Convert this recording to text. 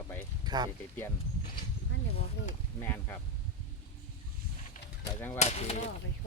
ไป ครับ สิไปเปลี่ยน ท่านได้บอกเลข แม่นครับแต่จังว่าที่ รอไป